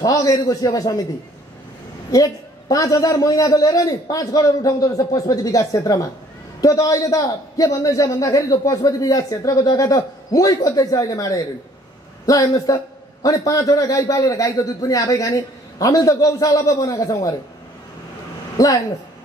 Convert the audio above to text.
ठगहरूको सेवा समिति 5,000 महिनाको लिएर नि 5 करोड उठाउँदो रहेछ पशुपति विकास क्षेत्रमा। त्यो त अहिले त के भन्दैछ भन्दाखेरि त्यो पशुपति विकास क्षेत्रको जग्गा त मै खोज्दैछ अहिले माडेहरूले। ल हेर्नुहोस् त, अनि 5वटा गाई पालेर गाईको दुध पनि आफै खाने, हामीले त गौशाला पो बनाएका छौँ अरे। ल हेर्नुहोस्।